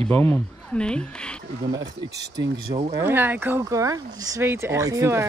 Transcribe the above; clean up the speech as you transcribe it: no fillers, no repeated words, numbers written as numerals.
Die boom om. Nee. Ik ben echt, ik stink zo erg. Ja, ik ook hoor. We zweten echt heel erg.